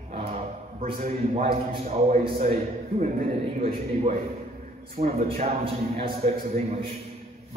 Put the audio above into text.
Brazilian wife used to always say, "Who invented English anyway?" It's one of the challenging aspects of English.